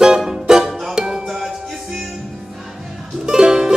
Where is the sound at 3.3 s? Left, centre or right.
Centre.